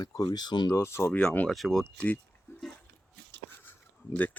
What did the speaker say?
খুবই সুন্দর, সবই আম গাছে ভর্তি। দেখতে।